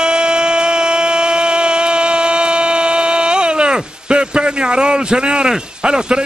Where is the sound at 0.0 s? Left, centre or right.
Right.